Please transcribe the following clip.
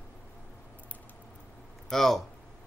Oh.